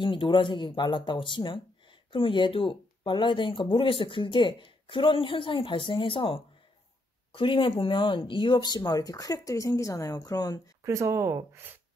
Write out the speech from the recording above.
이미 노란색이 말랐다고 치면. 그러면 얘도 말라야 되니까 모르겠어요. 그게 그런 현상이 발생해서 그림에 보면 이유 없이 막 이렇게 크랙들이 생기잖아요. 그래서.